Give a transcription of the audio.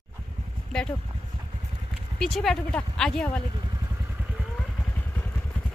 बैठो, पीछे बैठो बेटा, आगे हवा लगेगी।